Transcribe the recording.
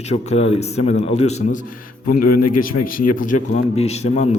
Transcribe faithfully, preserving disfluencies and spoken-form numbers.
Birçok kararı istemeden alıyorsanız bunun önüne geçmek için yapılacak olan bir işlemi anlatacağım.